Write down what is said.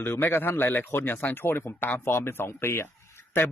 หรือแม้กระทั่งหลายๆคนอย่างซานโชเนี่ยผมตามฟอร์มเป็น 2 ปีอะแต่